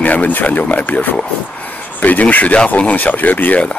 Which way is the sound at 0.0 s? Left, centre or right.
Left.